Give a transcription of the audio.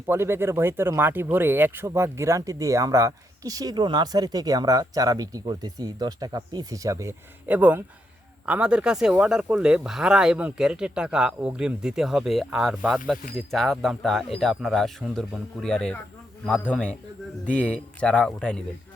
পলিব্যাগের ভেতর মাটি ভরে 100% গ্যারান্টি দিয়ে আমরা কৃষি এগ্রো নার্সারি থেকে আমরা চারা বিক্রি করতেছি 10 টাকা পিস হিসাবে। এবং আমাদের কাছে অর্ডার করলে ভাড়া এবং ক্যারেটের টাকা অগ্রিম দিতে হবে, আর বাদ বাকি যে চারার দামটা এটা আপনারা সুন্দরবন কুরিয়ারের মাধ্যমে দিয়ে চারা উঠায় নেবেন।